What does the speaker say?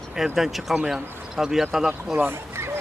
Evden çıkamayan, tabi yatalak olan.